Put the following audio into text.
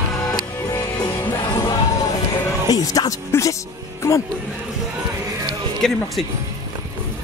Hey, it's Dad! Who's this? Come on! Get him, Roxy.